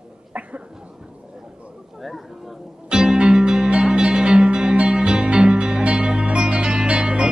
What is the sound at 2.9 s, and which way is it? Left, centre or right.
Music, centre.